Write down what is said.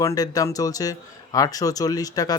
বন্ডের দাম চলছে 840 টাকা।